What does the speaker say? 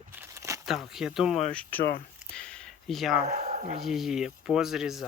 Так, я думаю, що я її позрізаю.